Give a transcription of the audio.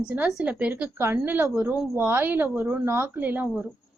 சில பேருக்கு கண்ணுல வரும், வாயில வரும், நாக்குல எல்லாம் வரும்.